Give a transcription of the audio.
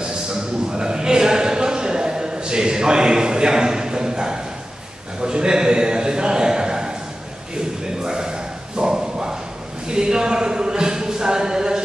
61 alla fine. E la Croce Verde. Sì, se noi operiamo su tutta l'Italia. La Croce Verde, la centrale è a Catania. Io vengo da Catania, dormo qua. Quindi non proprio per una succursale della.